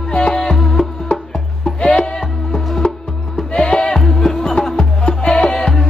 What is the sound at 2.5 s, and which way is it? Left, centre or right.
Music, centre.